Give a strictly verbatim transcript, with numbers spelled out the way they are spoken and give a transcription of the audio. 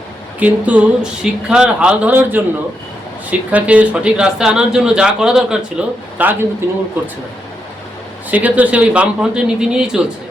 কিন্তু শিক্ষার হাল ধরার জন্য, শিক্ষাকে সঠিক রাস্তায় আনার জন্য যা করা দরকার ছিল তা কিন্তু তৃণমূল করছে না। সেক্ষেত্রে সে ওই বামফ্রন্টের নীতি নিয়েই চলছে।